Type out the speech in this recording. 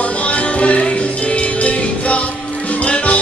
Fire away to speed things up. When